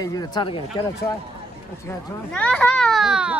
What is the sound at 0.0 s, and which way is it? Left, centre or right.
Speech, centre.